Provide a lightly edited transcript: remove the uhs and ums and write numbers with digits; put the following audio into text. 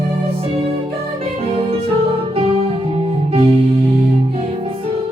Yeşil gölgeli çamlar, ninni.